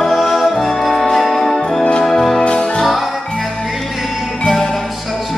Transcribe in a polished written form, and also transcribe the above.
I can't believe that I'm such a